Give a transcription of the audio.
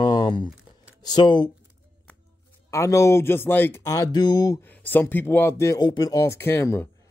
So I know, just like I do, some people out there open off camera.